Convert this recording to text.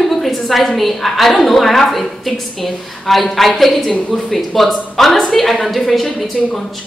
People criticize me, I don't know, I have a thick skin. I take it in good faith. But honestly, I can differentiate between.